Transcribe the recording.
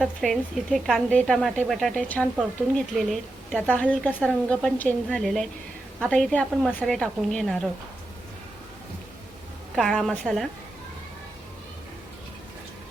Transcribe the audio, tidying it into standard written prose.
तर फ्रेंड्स, इथे कांदे, टमाटे, बटाटे छान परतून घेतलेले आहेत. त्याचा हलकासा रंग पण चेंज झालेला आहे. आता इथे आपण मसाले टाकून घेणार आहोत. काळा मसाला.